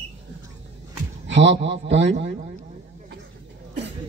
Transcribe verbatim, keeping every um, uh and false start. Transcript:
Half time.